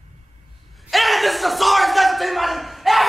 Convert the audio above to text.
And this is the sorriest national team I ever.